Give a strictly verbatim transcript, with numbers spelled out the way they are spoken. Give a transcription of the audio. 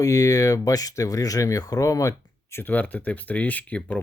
І бачите, в режимі хрома четвертий тип стрічки.